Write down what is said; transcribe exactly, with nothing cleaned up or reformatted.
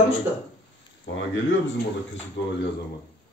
Da. Bana geliyor bizim orada kesik olacağı zaman.